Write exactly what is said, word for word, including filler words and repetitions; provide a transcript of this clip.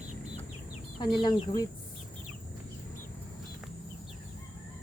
Kanilang grits.